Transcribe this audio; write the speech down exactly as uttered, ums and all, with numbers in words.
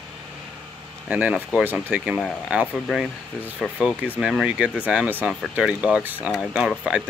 And then of course I'm taking my Alpha Brain. This is for focus, memory. You get this Amazon for thirty bucks. Uh, I don't know if I